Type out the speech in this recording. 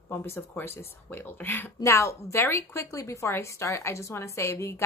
Pompis, of course, is way older. Now, very quickly before I start, I just want to say if you